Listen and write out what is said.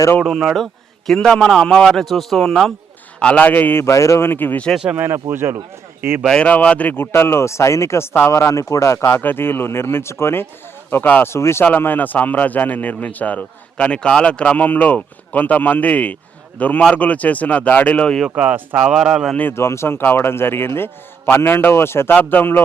భైరవుడు ఉన్నాడు. కింద మనం అమ్మవారిని చూస్తూ ఉన్నాం. అలాగే ఈ భైరవునికి విశేషమైన పూజలు. ఈ భైరవాద్రి గుట్టల్లో సైనిక స్థావరాన్ని కూడా కాకతీయులు నిర్మించుకొని ఒక సువిశాలమైన సామ్రాజ్యాన్ని నిర్మించారు. కానీ కాలక్రమంలో కొంతమంది దుర్మార్గులు చేసిన దాడిలో ఈ యొక్క స్థావరాలన్నీ ధ్వంసం కావడం జరిగింది. 12వ శతాబ్దంలో.